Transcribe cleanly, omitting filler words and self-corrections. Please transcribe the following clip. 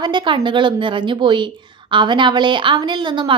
അവന്റെ കണ്ണുകളും നിറഞ്ഞുപോയി. അവൻ അവളെ അവനിൽ നിന്നും